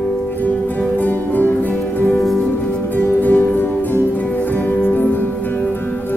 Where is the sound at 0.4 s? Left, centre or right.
Left.